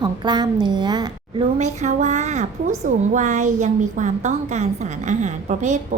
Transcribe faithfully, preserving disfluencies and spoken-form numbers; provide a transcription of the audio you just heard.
ของกล้ามเนื้อ รู้ไหมคะว่าผู้สูงวัยยังมีความต้องการสารอาหารประเภทโปร